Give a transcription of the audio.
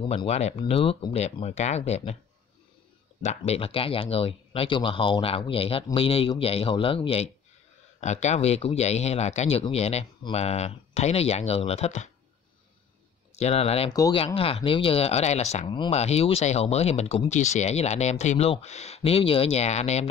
Của mình quá đẹp, nước cũng đẹp mà cá cũng đẹp nữa, đặc biệt là cá dạng người. Nói chung là hồ nào cũng vậy hết, mini cũng vậy, hồ lớn cũng vậy, cá Việt cũng vậy, hay là cá Nhật cũng vậy anh em, mà thấy nó dạng người là thích à. Cho nên là anh em cố gắng ha, nếu như ở đây là sẵn mà Hiếu xây hồ mới thì mình cũng chia sẻ với lại anh em thêm luôn. Nếu như ở nhà anh em.